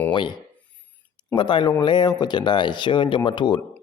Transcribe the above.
ย เมื่อตายลงแล้วก็จะได้เชิญยมทูต